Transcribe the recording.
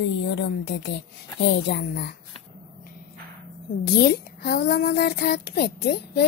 Duyuyorum dedi heyecanla. Gil havlamaları takip etti ve